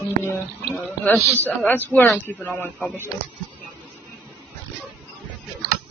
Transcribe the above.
Yeah, that's where I'm keeping all my cobblestone.